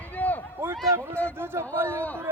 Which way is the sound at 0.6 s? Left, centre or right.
Right.